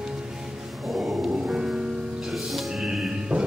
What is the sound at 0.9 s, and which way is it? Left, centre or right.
Dog, centre.